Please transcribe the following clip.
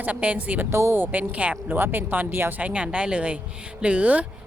จะเป็น4ประตู เป็นแคปหรือว่าเป็นตอนเดียวใช้งานได้เลย หรือ